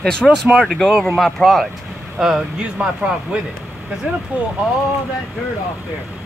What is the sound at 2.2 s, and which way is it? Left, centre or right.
Speech, centre.